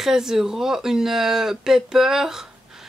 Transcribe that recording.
13 €, une Pepper.